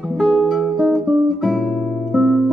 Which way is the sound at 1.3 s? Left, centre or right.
Centre.